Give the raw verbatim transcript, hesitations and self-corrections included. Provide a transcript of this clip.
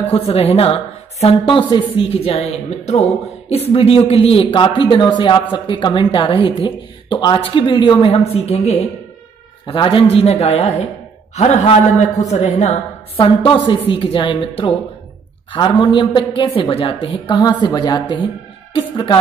खुश रहना संतों से सीख जाएं। मित्रों, इस वीडियो के लिए काफी दिनों से आप सबके कमेंट आ रहे थे, तो आज की वीडियो में हम सीखेंगे, राजन जी ने गाया है हर हाल में खुश रहना संतों से सीख जाएं। मित्रों, हारमोनियम पे कैसे बजाते हैं, कहां से बजाते हैं, किस प्रकार।